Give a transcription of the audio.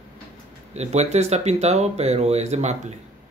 El puente está pintado, pero es de maple.